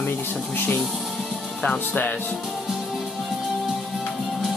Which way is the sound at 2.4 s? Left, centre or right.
Centre.